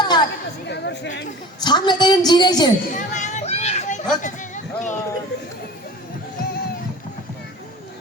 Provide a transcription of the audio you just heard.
সামনে দেখেন জিরাইছে।